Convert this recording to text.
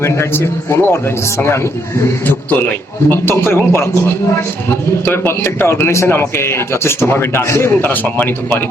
Human রাইটসের কোনো অর্গানাইজেশনের সঙ্গে আমি যুক্ত নই, প্রত্যক্ষ এবং পরোক্ষভাবে। তবে প্রত্যেকটা অর্গানাইজেশন আমাকে যথেষ্টভাবে ডাকে এবং তারা সম্মানিত করে।